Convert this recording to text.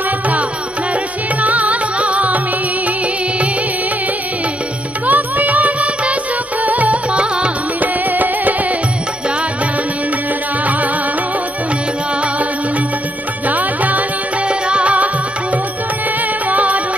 મહેતા નરસિંહના સ્વામી, ગોપીઓનંદ સુખ પામી રે. જાજા નિંદરા હું તુને વારું, જાજા નિંદરા હું તુને વારું.